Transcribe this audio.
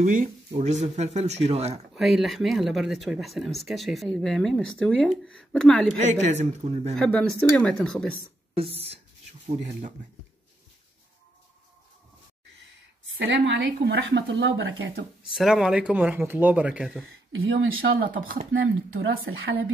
والرز مفلفل وشي رائع. وهي اللحمة هلا بردت شوي بحسن امسكها، شايف هي البامه مستوية مثل ما علي بحبها، هيك لازم تكون البامه، بحبها مستوية وما تنخبص. بس شوفوا لي هاللقمه. السلام عليكم ورحمة الله وبركاته. السلام عليكم ورحمة الله وبركاته. اليوم إن شاء الله طبختنا من التراث الحلبي.